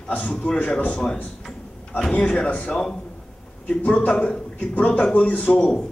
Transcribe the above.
As futuras gerações. A minha geração que protagonizou.